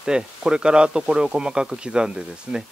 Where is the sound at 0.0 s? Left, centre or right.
Centre.